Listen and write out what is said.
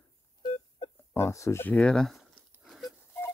Ó, sujeira.